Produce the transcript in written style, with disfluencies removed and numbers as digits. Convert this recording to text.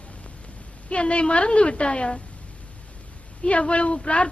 என்னை மறந்து விட்டாயா? எவ்வளவு.